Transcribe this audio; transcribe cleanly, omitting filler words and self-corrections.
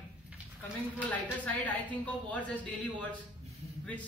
Coming to a lighter side, I think of wars as daily wars, which